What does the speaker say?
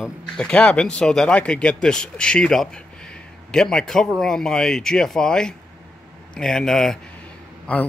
cabin so that I could get this sheet up, get my cover on my GFI, and I'm